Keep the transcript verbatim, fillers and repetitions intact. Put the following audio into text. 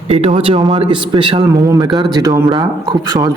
এটা হচ্ছে আমার স্পেশাল মোমো মেকার, যেটা আমরা খুব সহজ।